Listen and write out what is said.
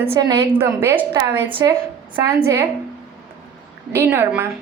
છે ને એકદમ બેસ્ટ આવે છે સાંજે ડિનરમાં.